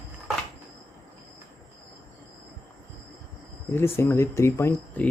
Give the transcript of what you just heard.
இதில் சேம் அதே 3.3.